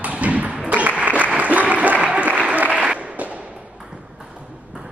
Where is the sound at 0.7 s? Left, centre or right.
Right.